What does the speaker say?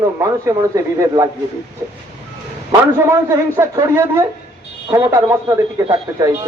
মানুষে মানুষে বিভেদ লাগিয়ে দিচ্ছে, মানুষে মানুষে হিংসা ছড়িয়ে দিয়ে ক্ষমতার মসনদে টিকে থাকতে চাইছে।